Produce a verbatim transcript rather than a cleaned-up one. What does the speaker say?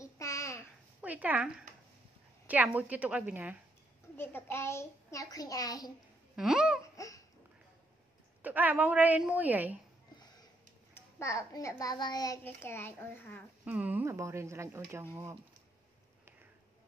តា មួយតាចាមួយទៀតទុកឲ្យពីណា ទៀតទុកអីញ៉ាំឃើញឯង ហឹមទុកឲ្យបងរេនមួយហី បើអ្នកបាបាគេស្រឡាញ់អូនហ៎ ហឹមបងរេនស្រឡាញ់អូនចង់ងាប់។